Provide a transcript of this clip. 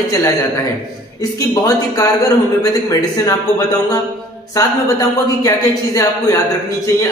चला जाता है। इसकी बहुत ही कारगर होम्योपैथिक मेडिसिन आपको बताऊंगा, साथ में बताऊंगा कि क्या क्या चीजें आपको याद रखनी चाहिए।